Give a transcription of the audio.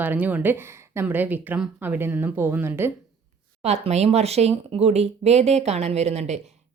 പറഞ്ഞുകൊണ്ട് നമ്മുടെ വിക്രം അവിടെ നിന്നും പോകുന്നുണ്ട്. പത്മയും വർഷയും കൂടി വേദയെ കാണാൻ വരുന്നുണ്ട്.